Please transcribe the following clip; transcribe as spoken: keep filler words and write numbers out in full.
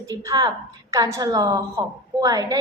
ทธิภาพการชะลอของกล้วยได้